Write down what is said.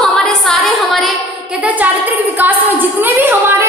हमारे सारे हमारे कहते हैं चारित्रिक विकास में जितने भी हमारे।